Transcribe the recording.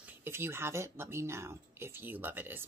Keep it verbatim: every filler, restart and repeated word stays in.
If you have it, let me know if you love it as